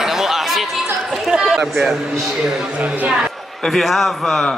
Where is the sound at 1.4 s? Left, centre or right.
Centre.